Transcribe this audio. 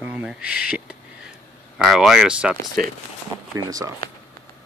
On there. Shit. Alright, well, I gotta stop this tape. Clean this off.